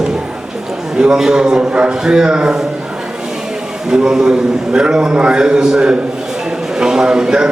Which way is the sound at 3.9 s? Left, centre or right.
Centre.